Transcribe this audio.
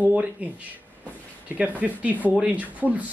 Inch, ठीक है, 54 inch full.